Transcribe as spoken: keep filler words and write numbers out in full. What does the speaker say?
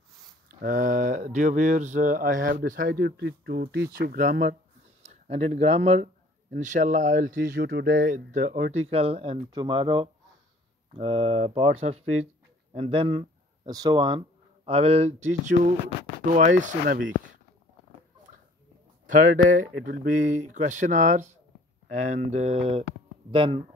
Uh, dear viewers, uh, I have decided to, to teach you grammar, and in grammar, inshallah, I will teach you today the article and tomorrow uh, parts of speech, and then so on. I will teach you twice in a week. Third day it will be question hours, and uh, then.